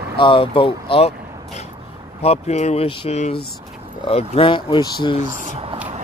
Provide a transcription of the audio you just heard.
Vote up, popular wishes, grant wishes.